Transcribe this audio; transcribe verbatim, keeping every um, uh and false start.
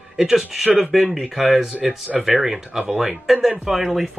It just should have been because it's a variant of Elaine. And then finally, for